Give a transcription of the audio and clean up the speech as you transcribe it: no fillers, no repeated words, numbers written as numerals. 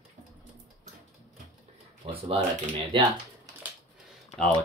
O să vă arăt imediat.